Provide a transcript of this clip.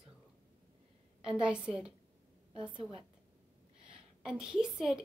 And I said, "Well, so what?" And he said,